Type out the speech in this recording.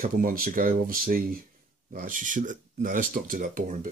Couple months ago, obviously. No, she should. No, let's not do that boring bit.